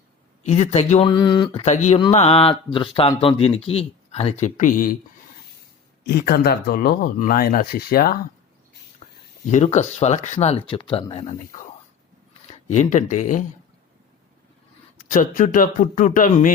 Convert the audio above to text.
ఇది తగి ఉన్న దృష్టాంతం దీనికి అని చెప్పి ఈ కందార్థంలో నాయన శిష్య ఎరుక స్వలక్షణాలు చెప్తాను నాయన నీకు. ఏంటంటే చచ్చుట పుట్టుట.